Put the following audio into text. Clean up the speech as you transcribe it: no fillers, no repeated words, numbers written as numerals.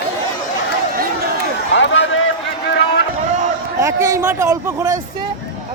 একে এই মাঠে অল্প ঘোড়া এসছে।